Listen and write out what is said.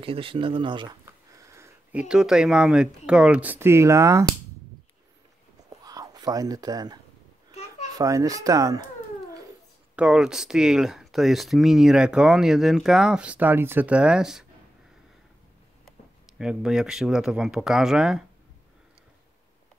Jakiegoś innego noża. I tutaj mamy Cold Steela. Wow, fajny ten. Fajny stan. Cold Steel to jest mini Recon jedynka w stali CTS. Jakby jak się uda, to wam pokażę.